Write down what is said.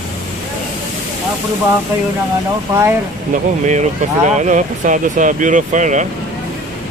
Aprobahan kayo ng ano, fire. Nako, mayroon pa silang ano, pasado sa Bureau of Fire, ha.